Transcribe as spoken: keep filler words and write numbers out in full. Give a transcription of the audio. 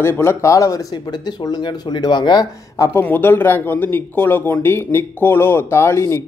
அதே போல் கால வரிசைப்படுத்தி சொல்லுங்கன்னு சொல்லிடுவாங்க. அப்போ முதல் ரேங்க் வந்து நிக்கோலோ கோண்டி, நிக்கோலோ தாலி.